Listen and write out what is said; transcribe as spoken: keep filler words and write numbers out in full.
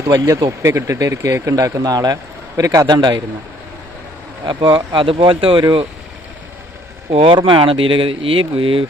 വലിയ തൊപ്പിയൊക്കെ ഇട്ടിട്ട് ഒരു കേക്ക് ഉണ്ടാക്കുന്ന ആളെ ഒരു കഥ ഉണ്ടായിരുന്നു. അപ്പോൾ അതുപോലത്തെ ഒരു ഓർമ്മയാണ് ഇതിൽ ഈ.